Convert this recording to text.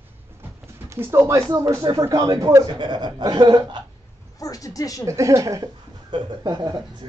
He stole my Silver Surfer comic book! First edition!